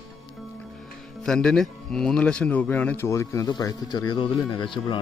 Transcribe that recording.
സെന്റിന് 3 ലക്ഷം രൂപയാണ് ചോദിക്കുന്നത്. പ്രൈസ് ചെറിയ തോതിൽ നെഗോഷ്യബിൾ ആണ്.